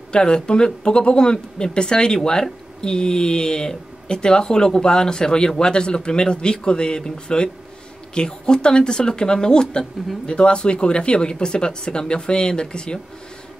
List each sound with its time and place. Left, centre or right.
0.1 s speech: left